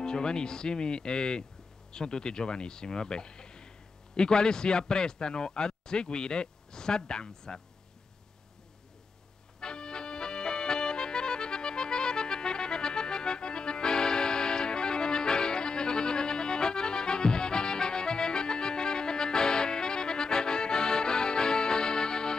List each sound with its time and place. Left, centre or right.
0.0 s speech: left
9.6 s accordion: left